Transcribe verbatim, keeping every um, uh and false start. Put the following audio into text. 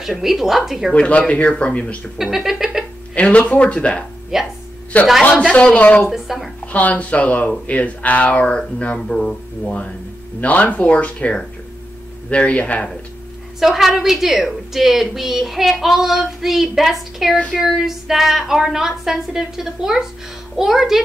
We'd love to hear from you. We'd love to hear from you, Mister Ford. And look forward to that. Yes. Dial of So Han Solo, Destiny comes this summer. Han Solo is our number one non-Force character. There you have it. So how did we do? Did we hit all of the best characters that are not sensitive to the Force, or did